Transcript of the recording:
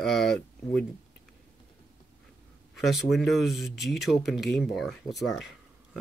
Would press Windows G to open game bar. What's that?